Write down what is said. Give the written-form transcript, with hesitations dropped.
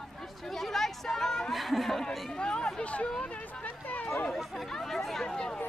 Would you like some? No, are you sure? There's plenty.